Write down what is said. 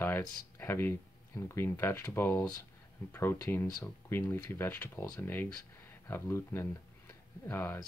Diets heavy in green vegetables and proteins, so green leafy vegetables and eggs have lutein and